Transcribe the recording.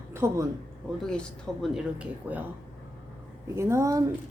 토분, 오두개시 토분 이렇게 있고요. 여기는